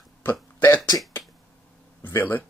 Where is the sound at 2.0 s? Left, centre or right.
Left.